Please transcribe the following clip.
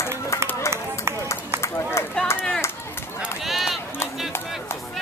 Connor.